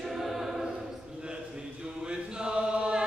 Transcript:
Let me do it now.